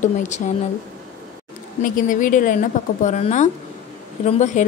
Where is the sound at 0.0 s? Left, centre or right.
Left.